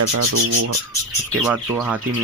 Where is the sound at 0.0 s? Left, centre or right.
Right.